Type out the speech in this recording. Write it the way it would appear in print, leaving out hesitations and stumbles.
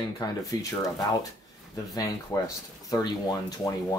Kind of feature about the Vanquest 3121.